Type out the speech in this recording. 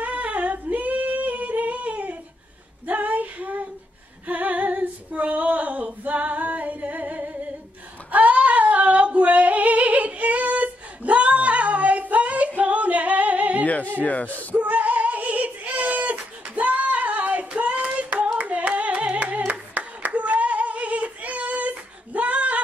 Have needed, thy hand has provided. Oh, great is thy faithfulness. Yes, yes. Great is thy faithfulness. Great is thy